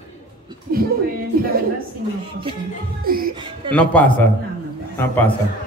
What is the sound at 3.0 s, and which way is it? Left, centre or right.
Music, right.